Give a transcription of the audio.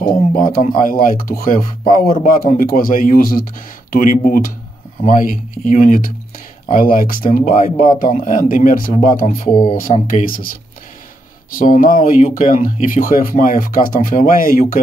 Home button. I like to have power button because I use it to reboot my unit. I like standby button and immersive button for some cases. So now you can, if you have Maiev custom firmware, you can